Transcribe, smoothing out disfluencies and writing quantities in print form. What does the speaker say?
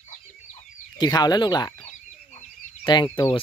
ກິນເຂົ້າແລ້ວລູກຫຼ້າ? ແຕ່ງໂຕ